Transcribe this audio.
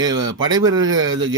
படை வீரர்கள்.